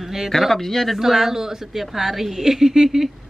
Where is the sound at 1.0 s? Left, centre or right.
Centre.